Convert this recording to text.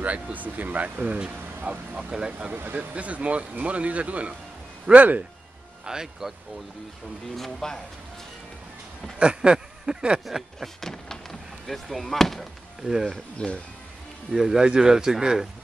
Right person came by. Right. I collect. This is more than these I do, you know. Really? I got all of these from B-Mobile. You see? This don't matter. Yeah. Yeah, that's the real thing there.